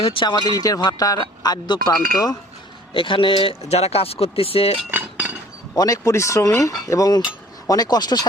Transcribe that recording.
হচ্ছে আমাদের ইটের ভাটার আদ্য প্রান্ত। এখানে যারা কাজ করতেছে অনেক পরিশ্রমী এবং অনেক কষ্ট।